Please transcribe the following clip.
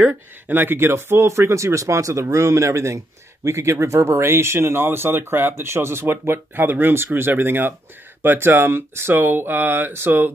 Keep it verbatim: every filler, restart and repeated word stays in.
And I could get a full frequency response of the room and everything. We could get reverberation and all this other crap that shows us what, what how the room screws everything up. But um, so uh, so.